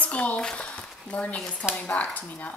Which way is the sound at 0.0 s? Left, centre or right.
Left.